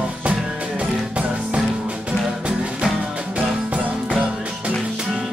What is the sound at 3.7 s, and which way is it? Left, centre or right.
Music, right.